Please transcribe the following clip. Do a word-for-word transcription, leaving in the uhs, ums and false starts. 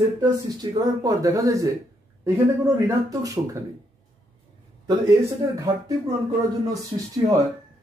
সেটটা সৃষ্টি করার পর দেখা যায় যে এখানে কোনো ঋণাত্মক সংখ্যা নেই। তাহলে এই সেটের ঘাটতি পূরণ করার জন্য সৃষ্টি হয়।